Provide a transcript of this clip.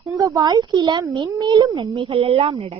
உங்க வாழ்க்கையில மென்மேலும் நன்மைகள் எல்லாம் நடக்கும்.